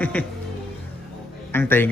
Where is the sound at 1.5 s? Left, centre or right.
Centre.